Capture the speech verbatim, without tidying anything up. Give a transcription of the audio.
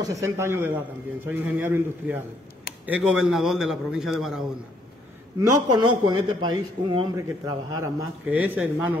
sesenta años de edad también, soy ingeniero industrial, es gobernador de la provincia de Barahona. No conozco en este país un hombre que trabajara más que ese hermano.